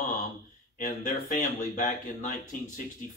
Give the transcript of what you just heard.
Mom and their family back in 1965.